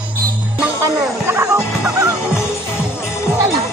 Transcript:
Mang ka na.